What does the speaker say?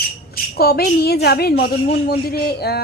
কবে নিয়ে যাবেন মদনমোহন মন্দিরে?